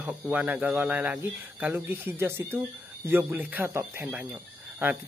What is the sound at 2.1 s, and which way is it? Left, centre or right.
Speech, right.